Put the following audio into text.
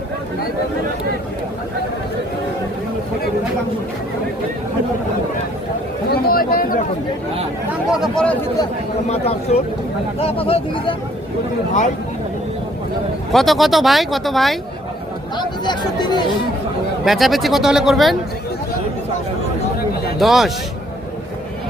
কত কত ভাই, কত ভাই? বেচাবেচি কত হলে করবেন? 10।